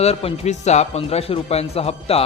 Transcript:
2025चा 1500 रुपयांचा हप्ता.